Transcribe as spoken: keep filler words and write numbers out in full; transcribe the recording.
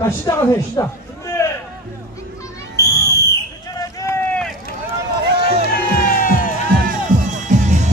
자, 시작하세요, 시작.